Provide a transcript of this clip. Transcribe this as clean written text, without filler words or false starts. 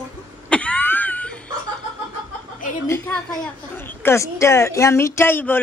मीठा खाया कस्टर्ड या मीठा ही बोलो।